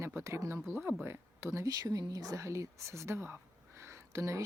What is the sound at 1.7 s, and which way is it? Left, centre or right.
Speech, right.